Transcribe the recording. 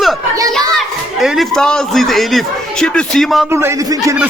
Yavaş. Elif daha hızlıydı Elif. Şimdi Sima Nur'la Elif'in kelimesi.